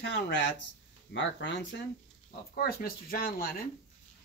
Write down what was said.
Town Rats, Mark Ronson, well, of course, Mr. John Lennon.